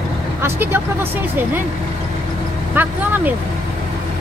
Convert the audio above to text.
Acho que deu pra vocês verem, né? Bacana mesmo.